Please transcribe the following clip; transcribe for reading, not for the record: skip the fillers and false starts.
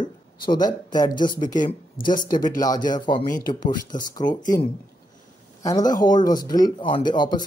so that the edges became just a bit larger for me to push the screw in. Another hole was drilled on the opposite